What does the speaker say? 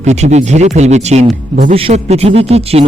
পৃথিবী ঘিরে ফেলবে চীন। ভবিষ্যৎ পৃথিবী কি চীন?